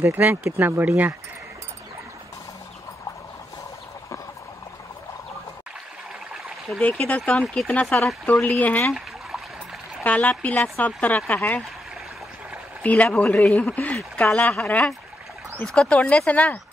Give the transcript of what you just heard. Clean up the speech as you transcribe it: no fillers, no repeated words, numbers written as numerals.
देख रहे हैं कितना बढ़िया। तो देखिए दोस्तों, हम कितना सारा तोड़ लिए हैं। काला पीला सब तरह का है, पीला बोल रही हूँ, काला हरा। इसको तोड़ने से ना।